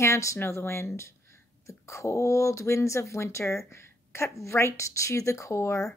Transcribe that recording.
Can't know the wind. The cold winds of winter cut right to the core.